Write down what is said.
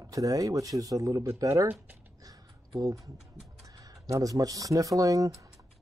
Today, which is a little bit better. A little, not as much sniffling.